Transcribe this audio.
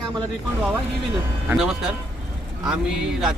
आम्हाला रिफंड व्हावा ही विनंती. नमस्कार, आम्ही.